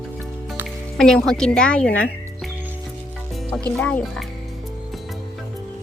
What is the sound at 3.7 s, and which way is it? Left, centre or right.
Speech, centre.